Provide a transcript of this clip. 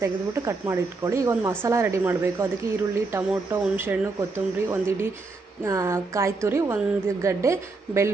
ತೆಗೆದ್ಬಿಟ್ಟು ಕಟ್ ಮಾಡಿ ಇಟ್ಕೊಳ್ಳಿ. ಈಗ ಒಂದು ಮಸಾಲ ರೆಡಿ ಮಾಡಬೇಕು. ಅದಕ್ಕೆ ಈರುಳ್ಳಿ, ಟೊಮೊಟೊ, ಹುಣಸೆಹಣ್ಣು, ಕೊತ್ತಂಬರಿ, ಒಂದು ಇಡೀ ಕಾಯಿ ತುರಿ, ಒಂದು ಗಡ್ಡೆ.